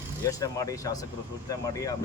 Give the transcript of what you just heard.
ಯೋಚನೆ ಮಾಡಿ, ಶಾಸಕರು ಸೂಚನೆ ಮಾಡಿ.